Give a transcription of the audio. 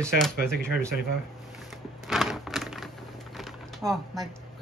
Cents, but I think you charged me 75. Oh, my.